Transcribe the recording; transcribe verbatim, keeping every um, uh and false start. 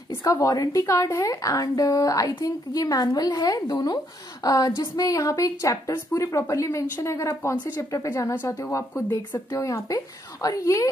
इसका warranty card है and I think ये मैनुअल है दोनों, uh, जिसमें यहाँ पे एक चैप्टर्स पूरे प्रॉपरली मेंशन है। अगर आप कौन से चैप्टर पे जाना चाहते हो वो आप खुद देख सकते हो यहाँ पे। और ये।